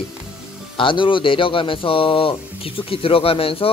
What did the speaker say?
안으로 내려가면서 깊숙이 들어가면서.